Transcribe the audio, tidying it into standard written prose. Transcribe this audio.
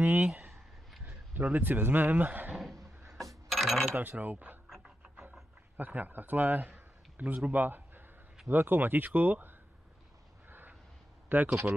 Radlici vezmeme, dáme tam šroub. Tak nějak takhle, řeknu zhruba. Velkou matičku, to je jako podle.